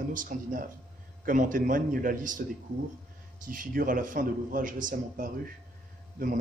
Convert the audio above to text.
Germano-scandinave, comme en témoigne la liste des cours qui figure à la fin de l'ouvrage récemment paru de mon.